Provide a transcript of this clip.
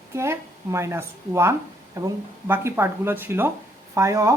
k minus one এবং বাকি পার্টগুলো ছিল ফাই অফ।